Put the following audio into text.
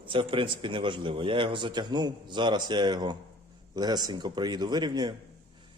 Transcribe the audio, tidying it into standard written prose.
Це, в принципі, не важливо. Я його затягнув, зараз я його легесенько проїду, вирівняю.